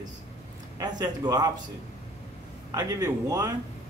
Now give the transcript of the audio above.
I actually have to go opposite. I give it 1.